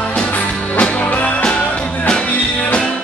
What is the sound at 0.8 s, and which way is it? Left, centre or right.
Music, left.